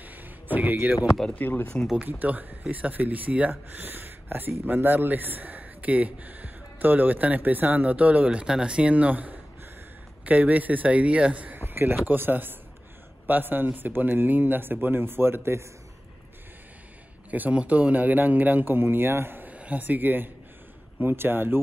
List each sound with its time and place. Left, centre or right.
0.0 s a sound: right
1.3 s speech: left
2.0 s speech: right
17.3 s speech: right
19.5 s speech: right